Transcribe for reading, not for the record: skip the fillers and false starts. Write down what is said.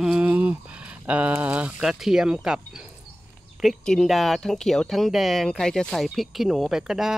ำ กระเทียมกับ พริกจินดาทั้งเขียวทั้งแดงใครจะใส่พริกขี้หนูไปก็ได้